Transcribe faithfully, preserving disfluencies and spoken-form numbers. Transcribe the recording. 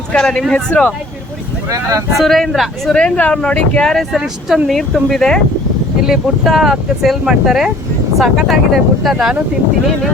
ನಮಸ್ಕಾರ, ನಿಮ್ಮ ಹೆಸರು? ಸುರೇಂದ್ರ. ಸುರೇಂದ್ರ ಅವ್ರು ನೋಡಿ, K R S ಅಲ್ಲಿ ಇಷ್ಟೊಂದು ನೀರು ತುಂಬಿದೆ. ಇಲ್ಲಿ ಬುಟ್ಟ ಸೇಲ್ ಮಾಡ್ತಾರೆ. ಸಖತ್ತಾಗಿದೆ ಬುಟ್ಟ, ನಾನು ತಿಂತೀನಿ. ನೀವು.